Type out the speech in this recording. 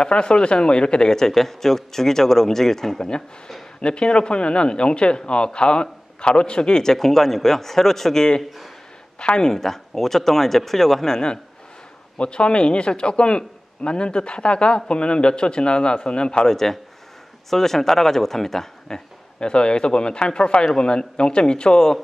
Reference solution은 뭐 이렇게 되겠죠. 이렇게 쭉 주기적으로 움직일 테니까요. 근데 PINN으로 풀면은 0초 가로축이 이제 공간이고요. 세로축이 time입니다. 5초 동안 이제 풀려고 하면은 뭐 처음에 이니셜 조금 맞는 듯 하다가 보면은 몇 초 지나나서는 바로 이제 솔루션을 따라가지 못합니다. 예. 그래서 여기서 보면 time profile을 보면 0.2초.